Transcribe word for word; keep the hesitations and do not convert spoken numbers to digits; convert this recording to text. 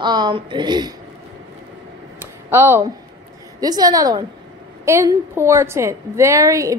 Um, oh, this is another one. Important, very,